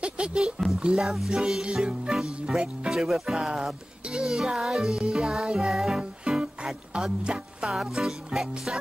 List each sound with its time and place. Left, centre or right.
0.0 s speech: centre
1.0 s speech: centre
5.9 s music: centre